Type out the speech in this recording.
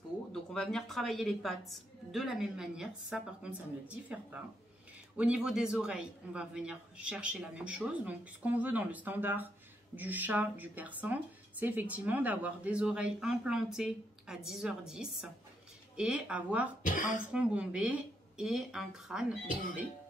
Donc on va venir travailler les pattes de la même manière. Ça par contre, ça ne diffère pas. Au niveau des oreilles, on va venir chercher la même chose. Donc ce qu'on veut dans le standard du chat du persan, c'est effectivement d'avoir des oreilles implantées à 10h10 et avoir un front bombé et un crâne bombé.